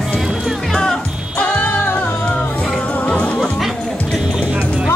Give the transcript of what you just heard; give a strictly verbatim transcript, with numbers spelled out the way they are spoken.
Oh, oh.